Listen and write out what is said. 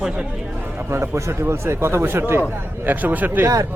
আপনারটা 65 বলছে। কত 65? 165।